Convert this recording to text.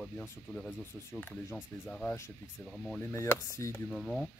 Voit bien sur tous les réseaux sociaux que les gens se les arrachent et puis que c'est vraiment les meilleures scies du moment.